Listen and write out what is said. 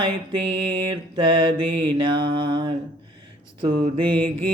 തീർത്തതിനാൽ സ്തുതി.